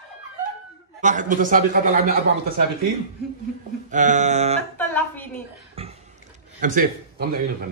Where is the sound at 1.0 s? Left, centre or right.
Right.